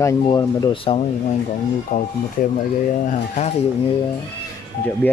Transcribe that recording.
Các anh mua mà đồ xong thì anh có nhu cầu mua thêm mấy cái hàng khác, ví dụ như rượu bia.